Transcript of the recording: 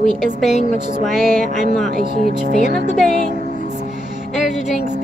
Is Bang, which is why I'm not a huge fan of the Bangs energy drinks.